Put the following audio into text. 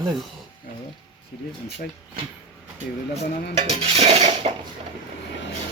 Awa, sige, unsay. Pero labanan natin.